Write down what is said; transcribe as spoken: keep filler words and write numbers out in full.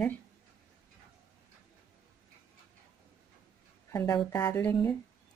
फंदा उतार लेंगे।